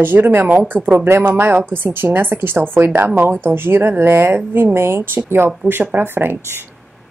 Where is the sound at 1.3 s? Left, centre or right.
Right.